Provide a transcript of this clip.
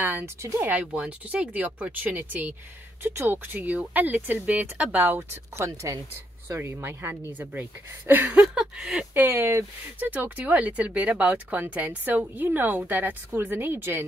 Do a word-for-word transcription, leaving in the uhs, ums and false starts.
And today I want to take the opportunity to talk to you a little bit about content. Sorry, my hand needs a break. um, to talk to you a little bit about content. So you know that at Schools and Agents,